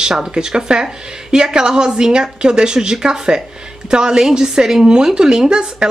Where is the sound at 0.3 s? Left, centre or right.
Centre.